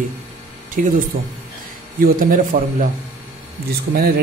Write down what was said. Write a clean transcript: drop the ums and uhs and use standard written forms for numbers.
ठीक है दोस्तों, ये होता है मेरा फार्मूला जिसको मैंने।